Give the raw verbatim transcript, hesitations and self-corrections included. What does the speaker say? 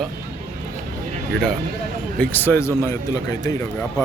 ఈడ big size ఉన్న ఎద్దులకైతే ఈడ వ్యాపారం.